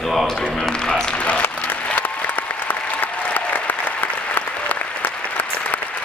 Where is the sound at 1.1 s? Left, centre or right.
Left.